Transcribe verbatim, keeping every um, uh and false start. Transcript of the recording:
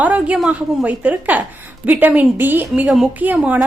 ஆரோக்கியமாகவும் வைத்திருக்க vitamin D மிக முக்கியமான.